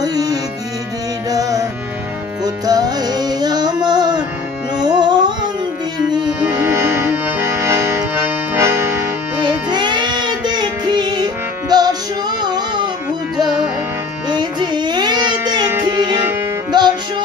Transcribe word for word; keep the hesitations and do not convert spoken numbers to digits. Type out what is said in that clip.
গিরিরাজ, কোথায় আমার নন্দিনী? এ যে দেখি দশ ভুজা, এ যে দেখি দশ।